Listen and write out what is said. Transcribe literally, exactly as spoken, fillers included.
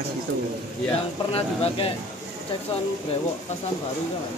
Itu. Iya. Yang pernah dipakai cek sound Brewog pas tahun baru itu, Mas.